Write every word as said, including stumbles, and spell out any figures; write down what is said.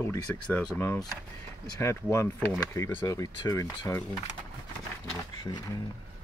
forty-six thousand miles. It's had one former keeper, so there'll be two in total. Log sheet here.